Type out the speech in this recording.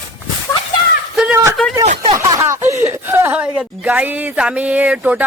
Guys, আমি total.